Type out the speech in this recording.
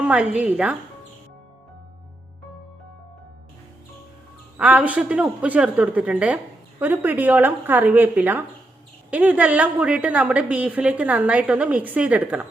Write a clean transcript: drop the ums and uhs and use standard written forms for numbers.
മല്ലിയില, ആവശ്യത്തിന് ഉപ്പ് ചേർത്ത് കൊടുത്തിട്ടുണ്ട്. ഒരു പിടിയോളം കറിവേപ്പില. ഇനി ഇതെല്ലാം കൂടിയിട്ട് നമ്മുടെ ബീഫിലേക്ക് നന്നായിട്ടൊന്ന് മിക്സ് ചെയ്തെടുക്കണം.